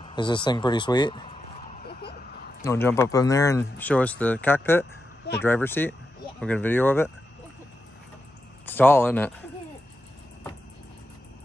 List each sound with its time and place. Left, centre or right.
0.0 s speech: centre
1.9 s a sound: centre
2.6 s speech: centre
8.6 s speech: centre